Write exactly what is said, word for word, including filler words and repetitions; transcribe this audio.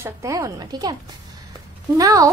रखते हैं उनमें, ठीक है। नाउ।